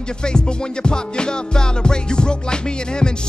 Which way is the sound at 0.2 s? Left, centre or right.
Left.